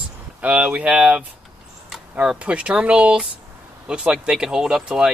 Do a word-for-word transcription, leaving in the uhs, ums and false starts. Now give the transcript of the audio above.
Uh, we have our push terminals. Looks like they can hold up to like